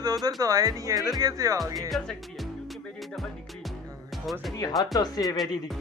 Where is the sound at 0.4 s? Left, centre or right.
Right.